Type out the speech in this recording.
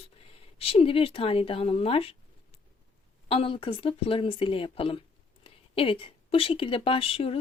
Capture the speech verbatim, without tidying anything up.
Şimdi bir tane de hanımlar analı kızlı pullarımız ile yapalım. Evet, bu şekilde başlıyoruz.